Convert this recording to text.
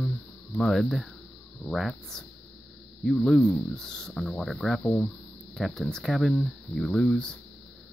Mud, Rats, you lose. Underwater Grapple, Captain's Cabin, you lose.